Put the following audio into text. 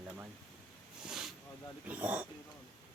Laman. Nakadali pa sa ng ano.